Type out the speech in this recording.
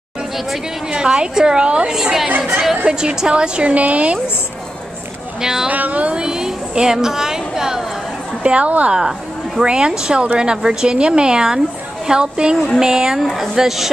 Hi, girls. Could you tell us your names? No. Emily. I'm Bella. Bella, grandchildren of Virginia Mann, helping man the